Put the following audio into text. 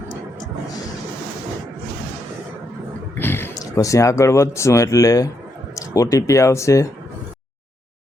પછી આગળ વધશું એટલે ઓટીપી આવશે.